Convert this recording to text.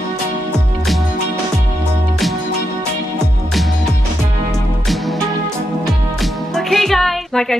Okay guys, like I